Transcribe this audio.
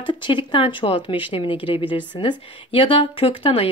Artık çelikten çoğaltma işlemine girebilirsiniz. Ya da kökten